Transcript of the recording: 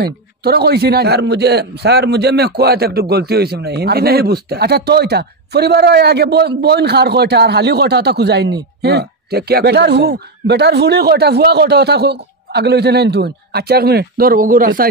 তোরা কইছি না। सर, मुझे में কোয়াতে একটু গলতি হইছে, মানে হিন্দি नहीं বুঝতা। আচ্ছা, তো ইটা পরিবারো আগে বইন কার কয়টা আর হালি কয়টা, ওটা খুঁজাইনি, হ্যাঁ? বেটার ফুড়ি কয়টা, ফুয়া কয়টা, ওটা আগে লইতে নাই তুই। আচ্ছা, 1 মিনিট, ধর, ওগু রাস্তায়।